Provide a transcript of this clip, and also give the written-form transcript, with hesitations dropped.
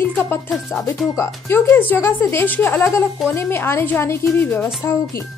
का पत्थर साबित होगा, क्योंकि इस जगह से देश के अलग अलग कोने में आने जाने की भी व्यवस्था होगी।